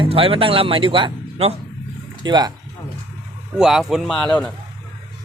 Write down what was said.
ถอยมาตั้งลำใหม่ดีกว่าเนาะ พี่ว่า อู้หวาฝนมาแล้วนะ